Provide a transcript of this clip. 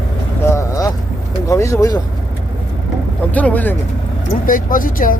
자, 그럼 가만히 있어 보이소. 한번 들어보이소, 형님. 물 빠졌지?